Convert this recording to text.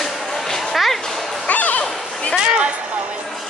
Ha?